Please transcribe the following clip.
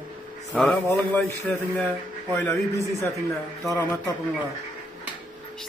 Sizlar ham olinglar, ishlatinglar, oilaviy biznes etinglar, daromad topinglar.